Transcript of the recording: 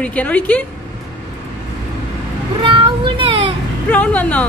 ഒഴിക്കാൻ ഒഴിക്ക്. ബ്രൗൺ വന്നോ?